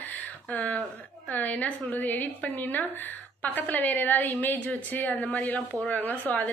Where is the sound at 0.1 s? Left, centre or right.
Left.